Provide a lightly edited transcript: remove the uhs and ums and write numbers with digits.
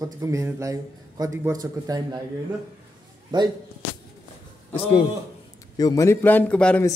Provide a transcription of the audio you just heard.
कतिको मेहनत लाग्यो, कति वर्षको टाइम लाग्यो होइन भाइ? यसको यो मनी प्लान्टको बारेमा।